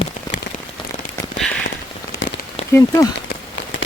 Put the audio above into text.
কিন্তু।